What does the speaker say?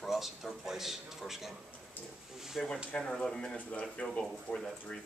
For us at their place, the first game. They went 10 or 11 minutes without a field goal before that three.